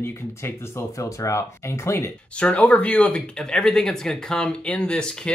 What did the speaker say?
You can take this little filter out and clean it. So an overview of everything that's gonna come in this kit.